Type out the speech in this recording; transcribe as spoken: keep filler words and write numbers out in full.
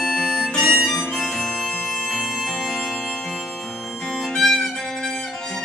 (no speech)